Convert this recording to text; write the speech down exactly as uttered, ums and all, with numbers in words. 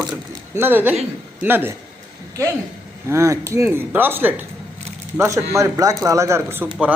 போட்டிருக்கு. என்னது இது? என்னது? King. ஆ, king bracelet. Bracelet மாதிரி பிளாக்ல அழகாக இருக்குது, சூப்பராக.